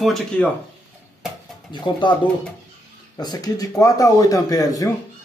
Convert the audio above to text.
Fonte aqui, ó, de computador. Essa aqui de 4 a 8 amperes, viu?